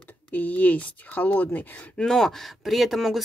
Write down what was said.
Есть, холодный. Но при этом могу